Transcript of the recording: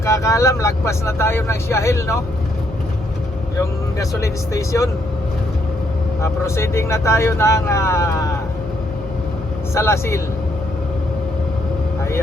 Kakalam, lagpas na tayo ng Shahil, no? Yung gasoline station. Proceeding na tayo ng Salasil.